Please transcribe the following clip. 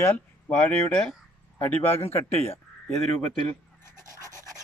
വാഴയുടെ അടിഭാഗം കട്ട് ചെയ്യുക. ഏത് രൂപത്തിൽ?